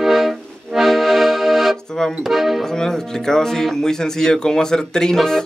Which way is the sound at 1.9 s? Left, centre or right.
Centre.